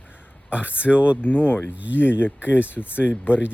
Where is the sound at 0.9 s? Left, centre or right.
Left.